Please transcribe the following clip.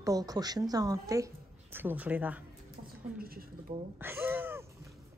Ball cushions, aren't they? It's lovely, that. That's 100 just for the ball.